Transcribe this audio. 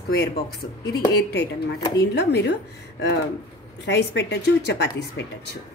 Square box, ఇది air tight అనమాట. దీనిలో మీరు రైస్ పెట్టచ్చు, చపాతీస్ పెట్టచ్చు.